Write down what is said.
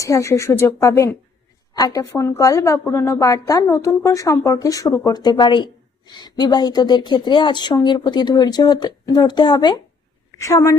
আসার সুযোগ পাবেন। একটা ফোন কল বা পুরনো বার্তা নতুন করে সম্পর্কে শুরু করতে পারে। বিবাহিতদের ক্ষেত্রে আজ সঙ্গীর প্রতি ধৈর্য ধরতে হবে। সামান্য।